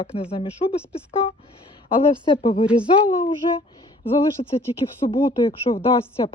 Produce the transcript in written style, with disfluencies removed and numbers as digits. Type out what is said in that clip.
Не замішу без піска, але все повирізала вже. Залишиться тільки в суботу, якщо вдасться.